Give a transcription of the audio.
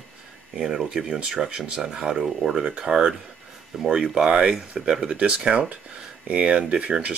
And it'll give you instructions on how to order the card. The more you buy, the better the discount. And if you're interested